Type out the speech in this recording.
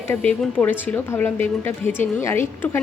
একটা বেগুন পড়েছিল, ভাবলাম বেগুনটা ভেজে নিই। আর একটুখানি।